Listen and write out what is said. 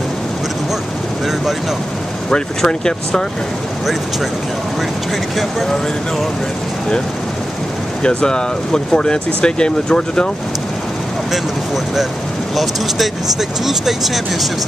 Put it to work. Let everybody know. Ready for training camp to start? Ready for training camp. You ready for training camp, bro? I already know I'm ready. Yeah. You guys looking forward to the NC State game in the Georgia Dome? I've been looking forward to that. Lost two state championships.